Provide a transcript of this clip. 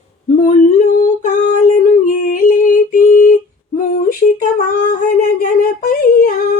ముల్లోకాలను ఏలేటి మూషిక వాహన గణపయ్యా.